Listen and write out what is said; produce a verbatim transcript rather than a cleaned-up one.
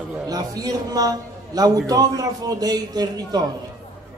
La firma, l'autografo dei territori.